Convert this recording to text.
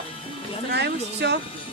Устраиваюсь, всё.